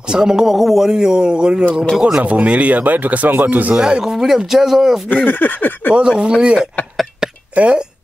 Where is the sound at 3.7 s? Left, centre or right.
Centre.